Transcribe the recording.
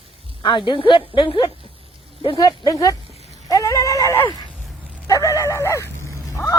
เอาดึงขึ้น ดึงขึ้น ดึงขึ้น ดึงขึ้น เร็วเร็วเร็วเร็วเร็ว เร็วเร็วเร็วเร็วเร็วโอ้